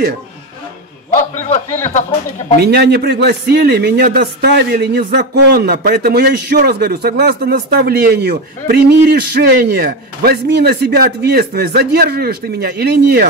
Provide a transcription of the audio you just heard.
Вас пригласили сотрудники полиции. Меня не пригласили, меня доставили незаконно. Поэтому я еще раз говорю, согласно наставлению, прими решение, возьми на себя ответственность, задерживаешь ты меня или нет.